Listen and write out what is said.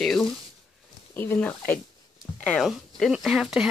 Even though I didn't have to have.